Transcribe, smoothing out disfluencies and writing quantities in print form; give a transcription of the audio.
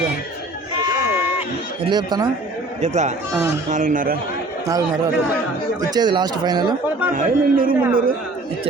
ఎట్లా చెప్తాను? జత 4.5. 4.5 అట్లా. ఇచ్చేది లాస్ట్ ఫైనల్? 200 300. ఇచ్చే.